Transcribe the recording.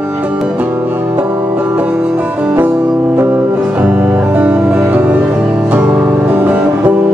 (no speech)